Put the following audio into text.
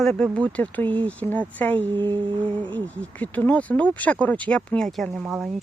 Би бути в тої ехінацеї і квітоноси. Ну, взагалі, коротше, я поняття не мала.